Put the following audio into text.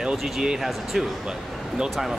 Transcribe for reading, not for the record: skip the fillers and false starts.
LG G8 has it too, but no time of